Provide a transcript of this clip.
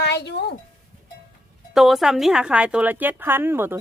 ายอยู่ โตซ้ำนี้หาขายตัวละ7,000บ่ตัว